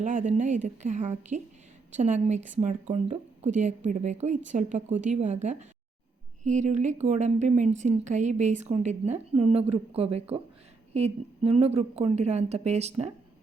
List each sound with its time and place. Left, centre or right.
0.0 s speech: right